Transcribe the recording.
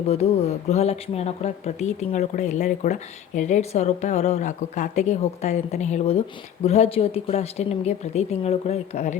ಹೇಳ್ಬೋದು. ಗೃಹಲಕ್ಷ್ಮಿ ಹಣ ಕೂಡ ಪ್ರತಿ ತಿಂಗಳು ಕೂಡ ಎಲ್ಲರಿಗೂ ಕೂಡ 2-2 ಸಾವಿರ ರೂಪಾಯಿ ಅವರವ್ರ ಖಾತೆಗೆ ಹೋಗ್ತಾ ಇದೆ ಅಂತಲೇ ಹೇಳ್ಬೋದು. ಗೃಹ ಜ್ಯೋತಿ ಕೂಡ ಅಷ್ಟೇ, ನಿಮಗೆ ಪ್ರತಿ ತಿಂಗಳು ಕೂಡ ಕರೆಂಟ್.